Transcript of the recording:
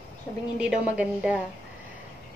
Sabi niya hindi daw maganda.